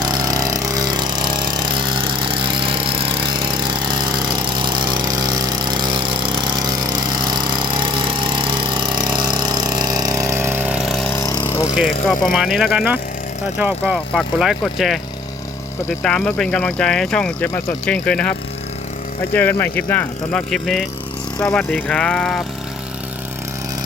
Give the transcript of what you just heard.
โอเค ก็ประมาณนี้แล้วกันเนาะ ถ้าชอบก็ฝากกดไลค์ กดแชร์ กดติดตามเพื่อเป็นกำลังใจให้ช่องเจ็บมันสดเช่นเคยนะครับ ไว้เจอกันใหม่คลิปหน้าสำหรับคลิปนี้ สวัสดีครับ